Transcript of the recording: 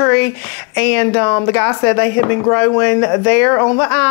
Tree, and the guy said they had been growing there on the